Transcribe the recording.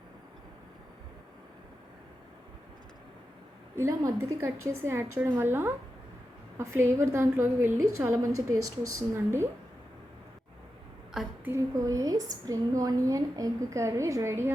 ఇలా మధ్యకి కట్ చేసి యాడ్ చేయడం వల్ల ఆ ఫ్లేవర్ దాంట్లోకి వెళ్ళి చాలా మంచి టేస్ట్ వస్తుందండి. అత్తిరిపోయే spring onion egg curry ready.